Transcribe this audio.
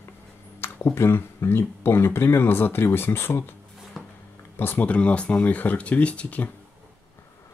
Куплен, не помню, примерно за 3800. Посмотрим на основные характеристики.